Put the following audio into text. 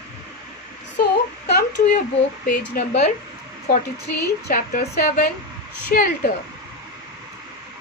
So come to your book, page number 43, chapter 7, Shelter.